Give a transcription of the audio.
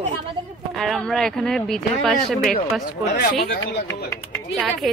আর আমরা এখানে বিচের পাশে ব্রেকফাস্ট করছি, চা খেয়ে।